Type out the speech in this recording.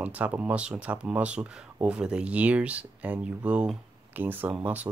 On top of muscle on top of muscle over the years, and you will gain some muscle.